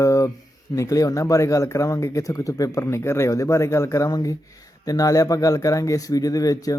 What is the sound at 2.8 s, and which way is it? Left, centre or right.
Speech, left.